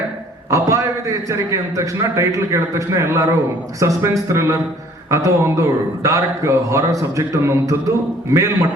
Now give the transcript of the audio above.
ಅಪಾಯವಿದೆ ಎಚ್ಚರಿಕೆ ಅಂದ ತಕ್ಷಣ, ಟೈಟ್ಲ್ ಕೇಳಿದ ತಕ್ಷಣ ಎಲ್ಲರೂ ಸಸ್ಪೆನ್ಸ್ ಥ್ರಿಲ್ಲರ್ ಅಥವಾ ಒಂದು dark horror subject ಅನ್ನುವಂಥದ್ದು ಮೇಲ್ಮಟ್ಟ.